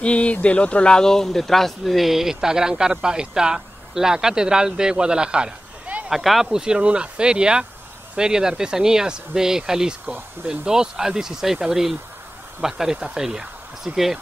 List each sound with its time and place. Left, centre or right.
0.0 s speech: left; by 5.5 s centre
6.0 s speech: centre